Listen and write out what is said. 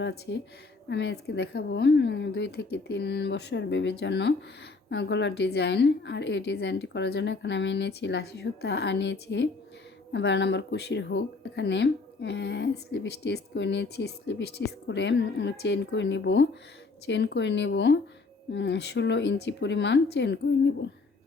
আছি। আমি আজকে দেখাবো 2 থেকে 3 বছর বেবির জন্য গলার ডিজাইন। আর এই ডিজাইনটি করার জন্য এখানে আমি নিয়েছি লাসি সুতা আর নিয়েছি 12 নম্বর কুশির হুক। এখানে স্লিপ স্টিচ করে নিয়েছি। স্লিপ স্টিচ করে চেন করে নিব। 16 ইঞ্চি পরিমাণ চেন করে নিব।